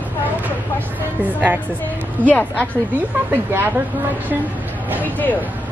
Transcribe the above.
This is Axis. Yes, actually, do you have the Gather collection? We do.